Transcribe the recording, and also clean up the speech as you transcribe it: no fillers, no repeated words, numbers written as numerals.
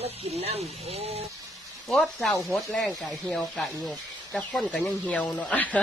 มากินนำ โอ้ หดเช้าหดแลงกะเหี่ยวกะยุบ แต่คนก็ยังเหี่ยวเนาะ